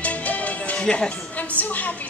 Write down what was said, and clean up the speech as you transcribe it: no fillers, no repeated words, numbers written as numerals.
Yes. I'm so happy.